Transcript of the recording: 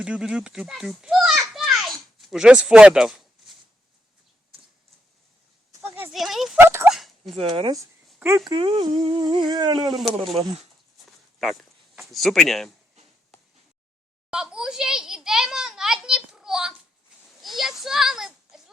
Фотай! Уже сфотав. Покажи мені фотку. Зараз. Ку-ку. Так, зупиняємо. Бабуся, йдемо на Дніпро. І якщо ми